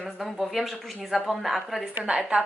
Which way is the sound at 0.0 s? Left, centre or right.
Centre.